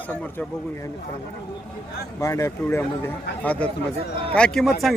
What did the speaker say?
समोरच्या बघून घ्या मित्रांनो, भांड्या पिवळ्यामध्ये, आदतमध्ये. काय किंमत सांग?